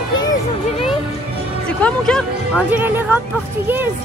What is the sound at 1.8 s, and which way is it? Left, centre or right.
Speech, centre.